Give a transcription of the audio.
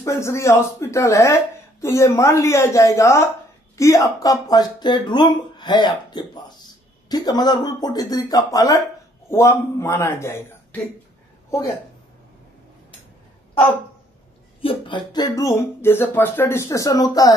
Dispensary hospital है तो ये मान लिया जाएगा कि आपका first aid room है आपके पास, ठीक है, मतलब रूल 43 का पालन हुआ माना जाएगा, ठीक हो गया। अब ये first aid room जैसे first aid station होता है।